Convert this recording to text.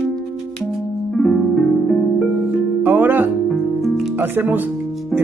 Ahora hacemos